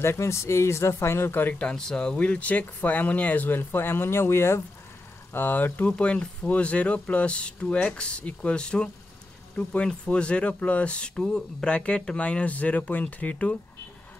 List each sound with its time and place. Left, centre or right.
0.0 s speech: left
1.5 s speech: left
2.1 s speech: left
5.3 s speech: left